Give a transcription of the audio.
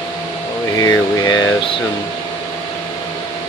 Over here we have some